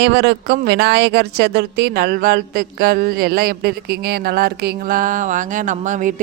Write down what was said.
அனைவருக்கும் விநாயகர் சதுர்த்தி நல்வாழ்த்துக்கள். எல்லாம் எப்படி இருக்கீங்க? நல்லா இருக்கீங்களா? வாங்க நம்ம வீட்டு.